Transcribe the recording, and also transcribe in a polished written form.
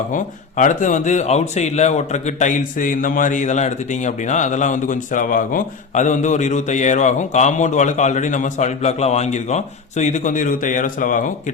ஆகும். அடுத்து வந்து அவுட் சைடில் ஒட்டுறக்கு டைல்ஸு இந்த மாதிரி இதெல்லாம் எடுத்துட்டீங்க அப்படின்னா அதெல்லாம் வந்து கொஞ்சம் செலவாகும். அது வந்து ஒரு 25,000 ஆகும். காம்பவுண்ட் வாலுக்கு ஆல்ரெடி நம்ம சாலிட் பிளாக்லாம் வாங்கியிருக்கோம். ஸோ இதுக்கு வந்து 25,000 செலவாகும்.